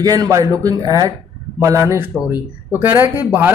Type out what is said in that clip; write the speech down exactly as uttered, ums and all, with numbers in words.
Begin by looking at Malani story. तो कह रहा है कि भारत।